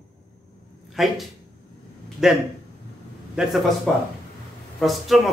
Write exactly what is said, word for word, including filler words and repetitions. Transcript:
Height. Then that's the first part. Frustum of.